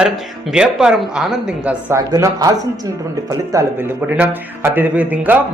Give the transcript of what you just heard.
వ్యాపారం ఆనందంగా సాగున, ఆశించినటువంటి ఫలితాలు వెలువడిన. అదేవిధంగా.